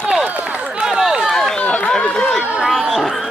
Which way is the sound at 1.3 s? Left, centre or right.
Centre.